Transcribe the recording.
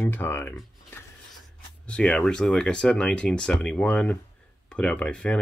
Time. So yeah, originally, like I said, 1971, put out by